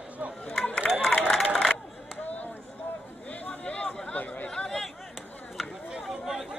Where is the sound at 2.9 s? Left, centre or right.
Left.